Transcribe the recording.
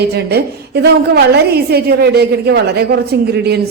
ആയിട്ടുണ്ട്. ഇത് നമുക്ക് വളരെ ഈസി ആയിട്ട് റെഡിയാക്കി എടുക്കുക. വളരെ കുറച്ച് ഇൻഗ്രീഡിയൻസ്.